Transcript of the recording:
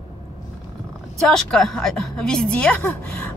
Тяжко везде.